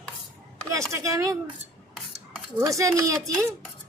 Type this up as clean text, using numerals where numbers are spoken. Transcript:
পেঁয়াজটাকে আমি ঘষে নিয়েছি।